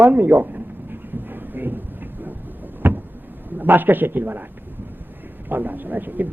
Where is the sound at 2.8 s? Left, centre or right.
Right.